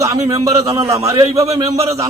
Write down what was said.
আমি মেম্বারে জানালাম, আর এইভাবে মেম্বারে।